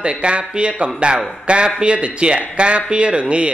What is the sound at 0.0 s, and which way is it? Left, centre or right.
Speech, right.